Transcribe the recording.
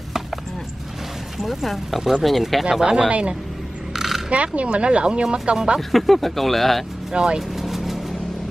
Mướp hả? Hột mướp nó nhìn khác hột đậu mà. Đây nè. Khác nhưng mà nó lộn vô mất công bóc. Công lửa hả? Rồi.